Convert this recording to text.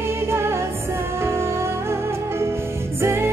Zeit.